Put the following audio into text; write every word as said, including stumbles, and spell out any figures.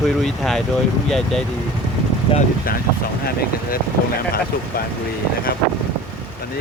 คุยลุยถ่ายโดยลุงใหญ่ใจดี เก้าสิบสามจุดสองห้า เมกะเฮิรตซ์โรงแรมผาสุกปรานบุรีนะครับ ตอนนี้